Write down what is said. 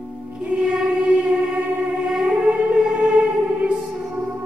Kyrie eleison.